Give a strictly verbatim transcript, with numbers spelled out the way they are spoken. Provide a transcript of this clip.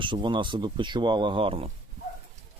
Щоб вона себе почувала гарно.